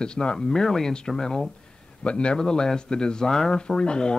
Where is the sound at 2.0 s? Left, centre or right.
Left.